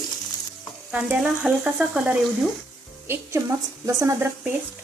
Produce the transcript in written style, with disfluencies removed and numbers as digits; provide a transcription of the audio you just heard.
कांद्याला हलकासा कलर येऊ देऊ. 1 चम्मच लसण अद्रक पेस्ट.